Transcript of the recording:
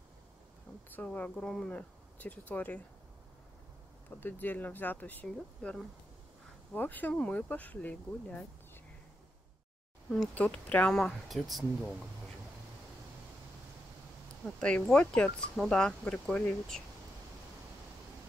Там целая огромная территория под отдельно взятую семью, наверное. В общем, мы пошли гулять. И тут прямо... Отец недолго пожил. Это его отец? Ну да, Григорьевич.